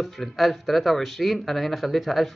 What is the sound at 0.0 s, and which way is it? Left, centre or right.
Speech, centre.